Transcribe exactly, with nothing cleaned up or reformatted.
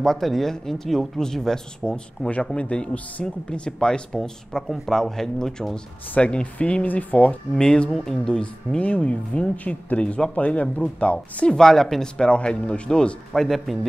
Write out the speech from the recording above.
Bateria, entre outros diversos pontos. Como eu já comentei, os cinco principais pontos para comprar o Redmi Note onze seguem firmes e fortes mesmo em dois mil e vinte e três. O aparelho é brutal. Se vale a pena esperar o Redmi Note doze, vai depender.